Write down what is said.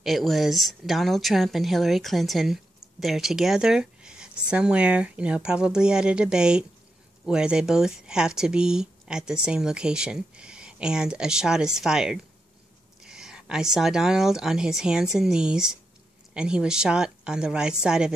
It was Donald Trump and Hillary Clinton. They're together somewhere, probably at a debate where they both have to be at the same location, and a shot is fired. I saw Donald on his hands and knees, and he was shot on the right side of